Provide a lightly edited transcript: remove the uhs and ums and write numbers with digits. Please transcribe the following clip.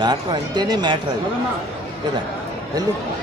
Matter అంటేనే matter అది కదా. వెళ్ళు.